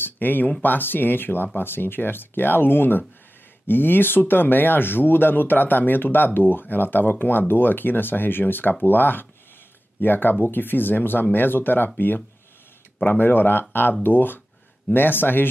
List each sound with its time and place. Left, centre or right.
0.0 s a sound: left
0.6 s speech: left
13.0 s speech: left